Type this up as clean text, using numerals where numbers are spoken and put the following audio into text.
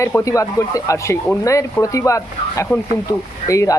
প্রতিবাদ করতে। আর সেই অন্যায়ের প্রতিবাদ এখন কিন্তু এই।